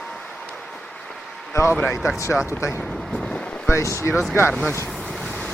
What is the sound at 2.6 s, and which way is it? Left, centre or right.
Speech, left.